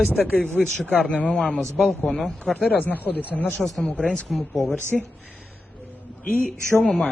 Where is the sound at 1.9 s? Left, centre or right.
Centre.